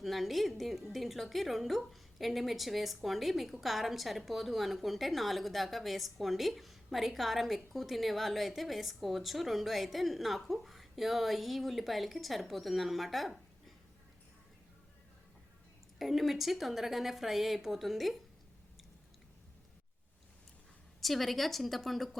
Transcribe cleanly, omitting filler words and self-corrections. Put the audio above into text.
అండి. దీంట్లోకి 2 ఎండుమిర్చి వేసుకోండి. మీకు కారం సరిపోదు అనుకుంటే 4 దాకా వేసుకోండి. మరి కారం ఎక్కువ తినే వాళ్ళు అయితే వేసుకోవచ్చు. 2 అయితే నాకు ఈ ఉల్లిపాయలకి సరిపోతుందన్నమాట. ఎండుమిర్చి తొందరగానే ఫ్రై అయిపోతుంది. చివరిగా చింతపండు.